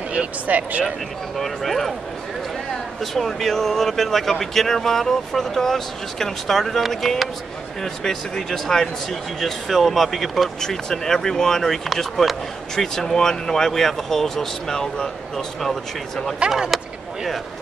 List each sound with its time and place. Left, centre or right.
0.1 s speech: right
1.4 s speech: centre
3.0 s speech: centre
10.6 s speech: centre
16.4 s speech: centre
16.7 s a sound: centre